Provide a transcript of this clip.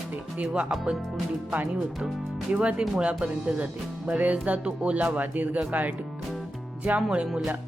तेव्हा आपण कुंडीत पाणी ओततो तेव्हा ते मुळापर्यंत जाते. बऱ्याचदा तो ओलावा दीर्घकाळ टिकतो, ज्यामुळे.